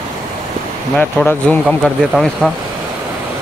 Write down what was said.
मैं थोड़ा जूम कम कर देता हूँ इसका।